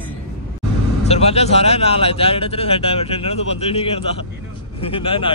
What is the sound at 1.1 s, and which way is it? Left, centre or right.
Speech, centre.